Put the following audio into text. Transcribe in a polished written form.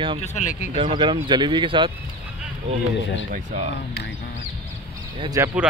हम गर्मा गर्म जलेबी के साथ। ओहो भाई साहब, यह जयपुर।